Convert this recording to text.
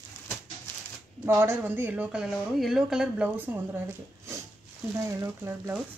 Border வந்து yellow கலரில் வரும். எல்லோ கலர் ப்ளவுஸும் வந்துடும் இதுக்கு. இதுதான் yellow colour blouse.